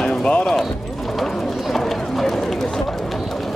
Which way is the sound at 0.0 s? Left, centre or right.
Left.